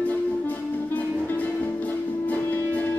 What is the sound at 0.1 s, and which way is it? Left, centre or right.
Music, left.